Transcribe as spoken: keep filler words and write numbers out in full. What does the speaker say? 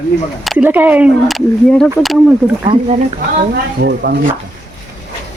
तिला काय येडाचं काम आहे करू. हो, पाणी.